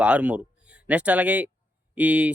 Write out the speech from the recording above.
Armoor. Next అలాగే ఈ